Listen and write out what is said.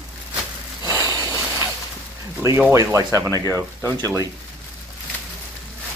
Lee always likes having a go, don't you, Lee?